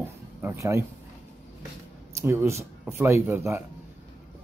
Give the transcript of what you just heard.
Okay, it was a flavour that